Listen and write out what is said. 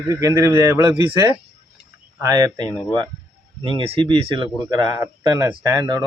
கேந்திரிய வித்யாலயா எவ்வளோ ஃபீஸு? 1500 ரூவா. நீங்கள் சிபிஎஸ்சியில் கொடுக்குற அத்தனை ஸ்டாண்டர்டும்.